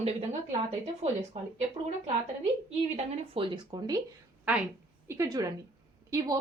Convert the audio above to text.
ఉండే విధంగా క్లాత్ అయితే ఫోల్డ్ చేసుకోవాలి. ఎప్పుడు కూడా క్లాత్ అనేది ఈ విధంగానే ఫోల్డ్ చేసుకోండి. అండ్ ఇక్కడ చూడండి, ఈ.